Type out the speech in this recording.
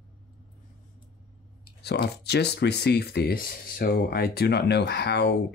So I've just received this, so I do not know how